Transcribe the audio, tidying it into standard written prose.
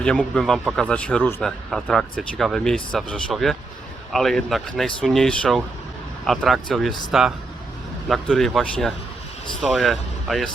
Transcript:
Nie mógłbym Wam pokazać różne atrakcje, ciekawe miejsca w Rzeszowie, ale jednak najsłynniejszą atrakcją jest ta, na której właśnie stoję, a jest